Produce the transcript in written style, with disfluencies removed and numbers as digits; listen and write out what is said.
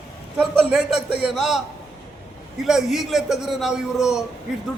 ಸ್ವಲ್ಪ ಲೇಟಾಗಿ ತೆಗಿಯೋಣ, ಇಲ್ಲ ಈಗಲೇ ತೆಗೆದ್ರೆ ನಾವು ಇವರು ಇಷ್ಟು ದುಡ್ಡು.